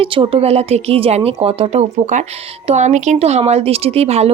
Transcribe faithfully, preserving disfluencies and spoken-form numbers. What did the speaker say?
ছোটোবেলা থেকেই জানি কতটা উপকার। তো আমি কিন্তু হামাল দৃষ্টিতেই ভালো।